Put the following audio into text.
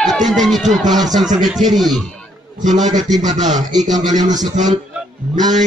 अत्यन्तै मिठो प्रहार सँगसँगै फेरि खोलाका टिमबाट एक अङ्क ल्याउन सफल। 9।